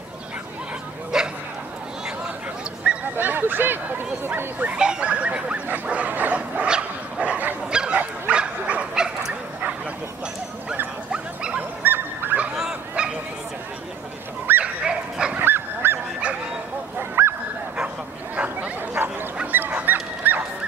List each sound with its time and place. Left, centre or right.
1.1 s a sound: centre
2.9 s honk: right
3.2 s speech: right
4.7 s speech: centre
5.9 s bow-wow: right
11.1 s dog: centre
11.8 s goose: right
12.5 s fowl: centre
14.6 s dog: centre
15.3 s goose: right
17.2 s goose: right
18.3 s a sound: right
19.4 s dog: right